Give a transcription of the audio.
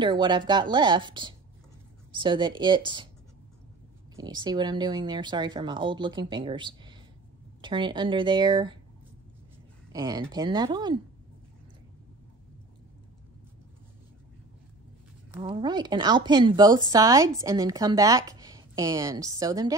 What I've got left so that it, can you see what I'm doing there? Sorry for my old looking fingers. Turn it under there and pin that on. All right, and I'll pin both sides and then come back and sew them down.